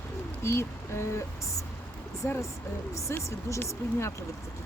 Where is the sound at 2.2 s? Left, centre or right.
Left.